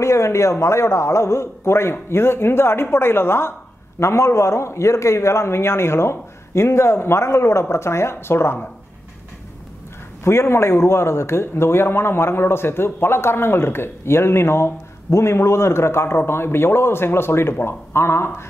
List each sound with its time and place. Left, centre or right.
0.0 s speech: left
4.0 s speech: left
10.2 s speech: left